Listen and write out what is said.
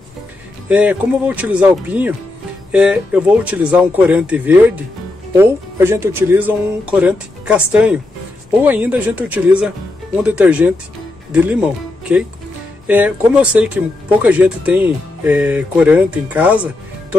Como eu vou utilizar o pinho, eu vou utilizar um corante verde, ou a gente utiliza um corante castanho, ou ainda a gente utiliza um detergente de limão, ok? Como eu sei que pouca gente tem corante em casa, então